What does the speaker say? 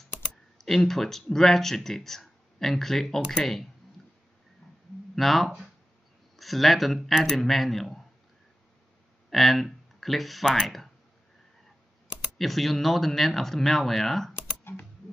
Input regedit and click OK. Now select the edit menu and click Find. If you know the name of the malware,